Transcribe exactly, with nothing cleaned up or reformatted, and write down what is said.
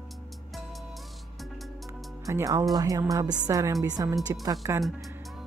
Hanya Allah yang Maha Besar yang bisa menciptakan.